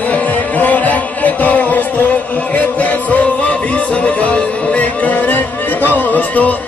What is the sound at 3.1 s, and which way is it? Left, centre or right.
Music, left.